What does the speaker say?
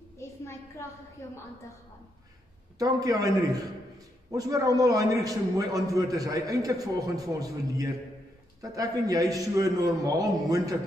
Het vir my krag gegee om aan te gaan. Dankie, Heinrich. Ons hoor almal Heinrich se mooi antwoord as hy eintlik vanoggend vir ons wil leer dat ek en jy so normaal moontlik.